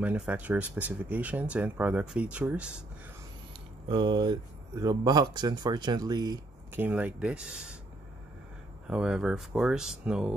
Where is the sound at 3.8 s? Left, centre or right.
Centre.